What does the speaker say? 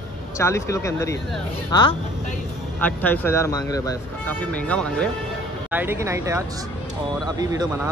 40 kilo के अंदर ही है। हाँ 28,000 मांग रहे भाई इसका, काफ़ी महंगा मांग रहे हैं। फ्राइडे की नाइट है आज और अभी वीडियो बना।